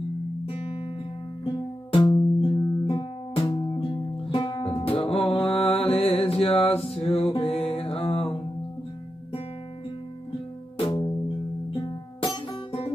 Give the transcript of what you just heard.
And no one is yours to be owned.